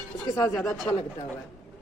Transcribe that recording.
उसके साथ ज़्यादा अच्छा लगता हुआ है।